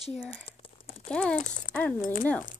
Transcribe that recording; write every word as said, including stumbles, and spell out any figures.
Year, I guess. I don't really know.